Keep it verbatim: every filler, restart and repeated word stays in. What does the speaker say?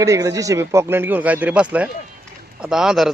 इकडे जेसीबी पॉकलँड घेऊन काहीतरी बसलाय. आता अंधार.